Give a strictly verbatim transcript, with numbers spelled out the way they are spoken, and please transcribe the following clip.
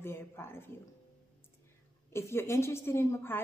Very proud of you. If you're interested in my private